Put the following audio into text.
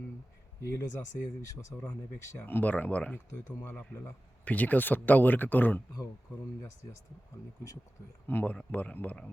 येईलच असं या विश्वासावर राहण्यापेक्षा बरं बरं निघतोय तो माल आपल्याला. फिजिकल स्वतः वर्क करून. हो, करून जास्तीत जास्त माल निघू शकतोय. बरं बरं बरं.